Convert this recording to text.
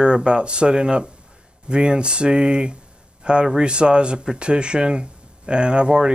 About setting up VNC, how to resize a partition, and I've already